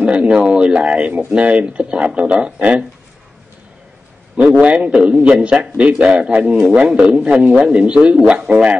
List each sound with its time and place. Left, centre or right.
0.0 s speech: centre
4.6 s a man's voice: right
6.6 s speech: centre
8.5 s a man's voice: right